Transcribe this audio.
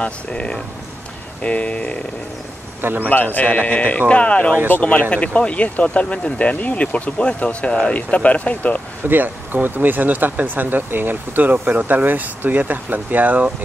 Darle más chance a la gente joven. Claro, un poco más a la gente joven, y es totalmente entendible, por supuesto, o sea, y está perfecto. Mira, como tú me dices, no estás pensando en el futuro, pero tal vez tú ya te has planteado.